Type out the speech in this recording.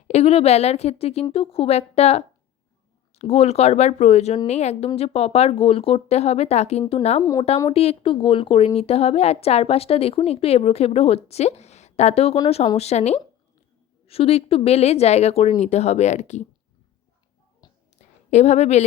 এগুলো বেলার ক্ষেত্রে কিন্তু খুব একটা গোল করবার প্রয়োজন নেই, একদম যে প্রপার গোল করতে হবে তা কিন্তু না, মোটামুটি একটু গোল করে নিতে হবে। আর চারপাশটা দেখুন একটু এবড়ো খেবড়ো হচ্ছে, তাতেও কোনো সমস্যা নেই, শুধু একটু বেলে জায়গা করে নিতে হবে আর কি। এভাবে বেলে।